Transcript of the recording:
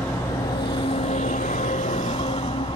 (no speech)